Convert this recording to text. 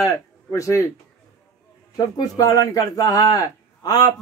उसी सब कुछ पालन करता है। आप।